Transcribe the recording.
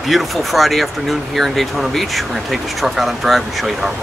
Beautiful Friday afternoon here in Daytona Beach. We're going to take this truck out on drive and show you how it